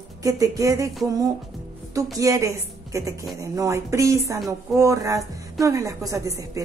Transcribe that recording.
Que te quede como tú quieres que te quede. No hay prisa, no corras, no hagas las cosas desesperadas.